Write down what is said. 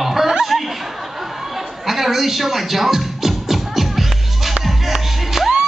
Her cheek. I gotta really show my junk? What the heck?